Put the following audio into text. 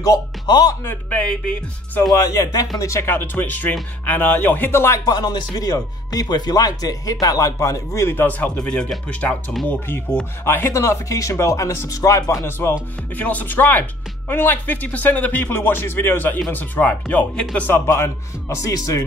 Got partnered, baby. So yeah, definitely check out the Twitch stream, and yo, hit the like button on this video. People, if you liked it, hit that like button. It really does help the video get pushed out to more people. Hit the notification bell and the subscribe button as well if you're not subscribed. Only like 50% of the people who watch these videos are even subscribed. Yo, hit the sub button. I'll see you soon.